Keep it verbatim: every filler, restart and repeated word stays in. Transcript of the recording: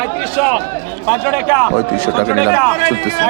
পঁয়ত্রিশশো পাঁচশো টাকা। পঁয়ত্রিশশো টাকা নিলাম চলতেছে।